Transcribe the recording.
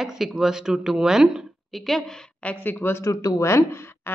X equals to 2n, ठीक है, x equals to 2n।